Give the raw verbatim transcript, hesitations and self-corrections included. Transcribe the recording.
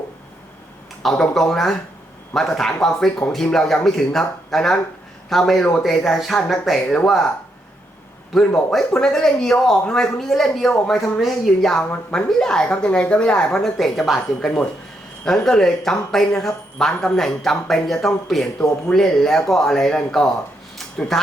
เอาตรงๆนะ มาตรฐานความฟิตของทีมเรายังไม่ถึงครับ ดังนั้นถ้าไม่ rotation นักเตะหรือว่า เพื่อนบอกเอ้ยคนนั้นก็เล่นเดียวออกทำไมคนนี้ก็เล่นเดียวออกมาทำไมไม่ให้ยืนยาวมันมันไม่ได้ครับยังไงก็ไม่ได้เพราะนักเตะจะบาดเจ็บกันหมดดังนั้นก็เลยจำเป็นนะครับ บางตำแหน่งจำเป็นจะต้องเปลี่ยนตัวผู้เล่นแล้วก็อะไรนั่นก็สุดท้าย